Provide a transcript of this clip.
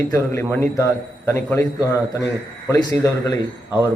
அடித்தவர்களை மன்னித்தார். தன்னை கொலை செய்தவர்களை அவர்.